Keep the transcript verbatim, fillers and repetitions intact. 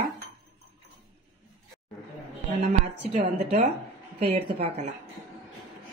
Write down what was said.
நம்ம அரைச்சிட்டு வந்துட்டோம். இப்போ எடுத்து பார்க்கலாம்.